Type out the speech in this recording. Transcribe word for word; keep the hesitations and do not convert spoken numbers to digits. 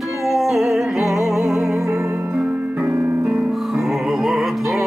Туман. Холода.